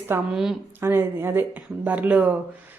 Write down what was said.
ఇస్తాము అనేది, అదే బర్రెలు.